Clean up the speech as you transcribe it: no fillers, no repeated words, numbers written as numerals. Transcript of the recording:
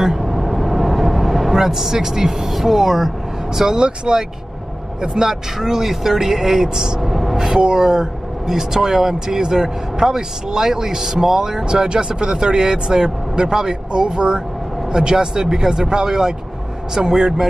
We're at 64. So it looks like it's not truly 38s for these Toyo MTs. They're probably slightly smaller. So I adjusted for the 38s. They're probably over adjusted because they're probably like some weird measure.